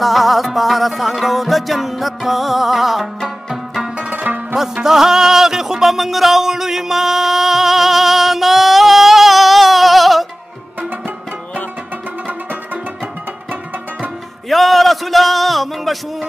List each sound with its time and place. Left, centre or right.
0.0 s music: centre
4.0 s music: right
4.8 s music: centre
14.5 s a sound: centre